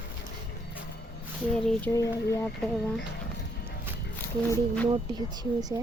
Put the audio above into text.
કેરી જોઈ આવીએ આપણે. કેરી મોટી થયું છે.